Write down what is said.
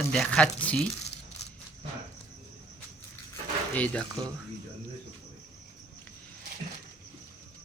দেখাচ্ছি, এই দেখো।